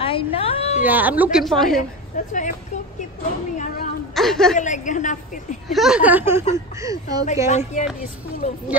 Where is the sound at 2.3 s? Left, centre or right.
Left.